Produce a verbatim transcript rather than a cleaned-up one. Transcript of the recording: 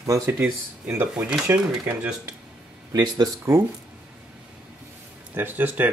Once it is in the position, we can just place the screw. Let's just add.